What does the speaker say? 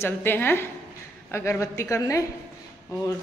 चलते हैं अगरबत्ती करने। और।